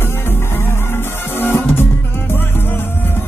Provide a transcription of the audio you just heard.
(no speech)